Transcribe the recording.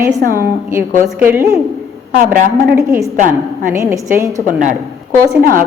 కనీసం ఇవి కోసుకెళ్ళి ఆ బ్రాహ్మణుడికి ఇస్తాను అని నిశ్చయించుకున్నాడు. కోసిన.